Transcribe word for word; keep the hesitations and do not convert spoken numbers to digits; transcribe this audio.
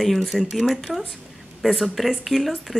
Y un centímetros, peso tres kilos.